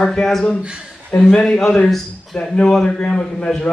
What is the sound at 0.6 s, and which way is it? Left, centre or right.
Speech, centre.